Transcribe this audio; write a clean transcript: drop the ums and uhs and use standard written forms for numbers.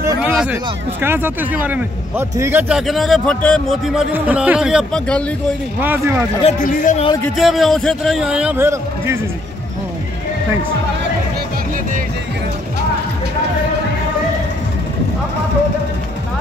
से कुछ कहना चाहते हो इसके बारे में? बस ठीक है, ਚੱਕ ਦਾਂਗੇ ਫੱਟੇ, ਮੋਦੀ ਮਾਦੀ ਨੂੰ ਮਨਾ ਲਾਂਗੇ ਆਪਾਂ, ਗੱਲ ਹੀ ਕੋਈ ਨਹੀਂ। वाह जी वाह जी। ਅਗੇ ਦਿੱਲੀ ਦੇ ਨਾਲ ਗਿੱਜੇ ਵੀ ਉਸੇ ਤਰ੍ਹਾਂ ਹੀ ਆਏ ਆ ਫਿਰ। जी जी जी, thanks.